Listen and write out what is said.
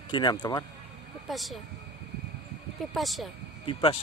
কি নাম তোমার? পিপাসা। পিপাসা। পিপাসা।